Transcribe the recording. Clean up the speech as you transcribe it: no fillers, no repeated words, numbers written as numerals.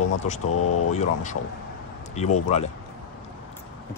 На то, что Юран ушел. Его убрали.